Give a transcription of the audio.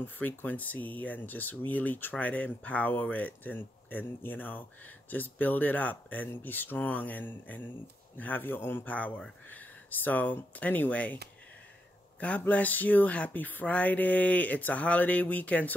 Frequency and just really try to empower it and just build it up and be strong and have your own power. So anyway, God bless you. Happy Friday. It's a holiday weekend. So